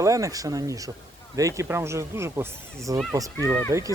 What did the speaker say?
Зелених ще на нішу. Деякі прям вже дуже поспіли, а деякі.